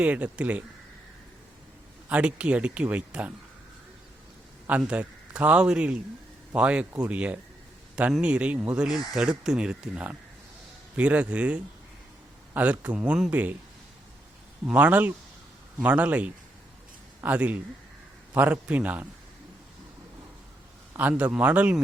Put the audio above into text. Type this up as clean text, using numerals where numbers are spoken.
இடத்திலே அடுக்கி அடுக்கி வைத்தான். அந்த காவிரியில் பாயக்கூடிய தண்ணீரை முதலில் தடுத்து நிறுத்தினான். பிறகு அதற்கு முன்பே மணலை அதில் பரப்பினான். அந்த மணல்.